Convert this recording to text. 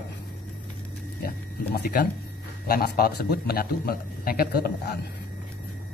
Ya, untuk memastikan lem aspal tersebut menyatu, melengket ke permukaan.